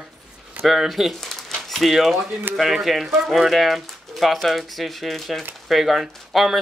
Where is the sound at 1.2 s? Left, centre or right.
Centre.